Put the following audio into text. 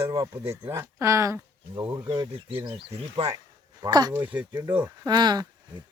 పప్పు తెచ్చిన. ఇంకా ఉడకబెట్టి తినిపాయ్, పాలు పోసి వచ్చిండు.